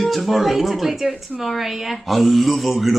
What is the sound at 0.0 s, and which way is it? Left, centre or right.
A woman's voice, centre.